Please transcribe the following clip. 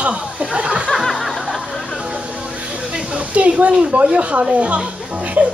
对阮无友好咧。